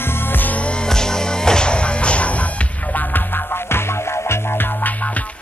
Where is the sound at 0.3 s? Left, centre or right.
Left.